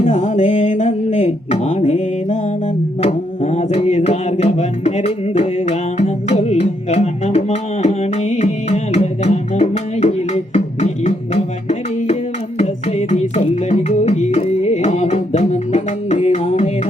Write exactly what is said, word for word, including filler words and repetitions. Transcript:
நானே நன்னே நானே நானன்னா. ஆசைதார்கவன் நெறிந்து காணம் சொல்லுங்க நம்மானே அழகானமையிலே நீயும் கவன் நெறிய வந்த செய்தி சொல்லடி கோயிலே. ஆனந்த நன்னே நானே.